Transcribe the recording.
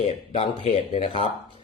จบางเพจเนี่ยนะครับ